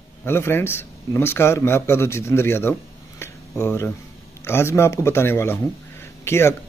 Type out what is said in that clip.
Hello friends, नमस्कार। मैं आपका दोस्त जितेंद्र यादव और आज मैं आपको बताने वाला हूं कि।